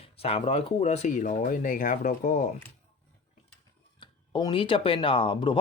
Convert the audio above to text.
300คู่ละ400นะครับแล้วก็ องค์นี้จะเป็นหลวงพ่อ